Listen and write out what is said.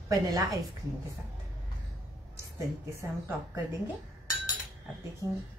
Vanilla ice cream के साथ। इस तरीके से हम टॉप कर देंगे। अब देखेंगे।